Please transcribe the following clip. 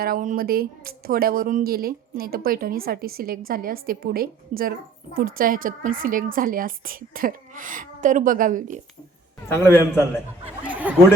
राऊंडमध्ये थोड्यावरून गेले, नाही तर पैठणीसाठी सिलेक्ट झाले असते पुढे, जर पुढच्या ह्याच्यात पण सिलेक्ट झाले असते तर. तर बघा व्हिडिओ. चांगला व्यायाम चाललाय. गुड.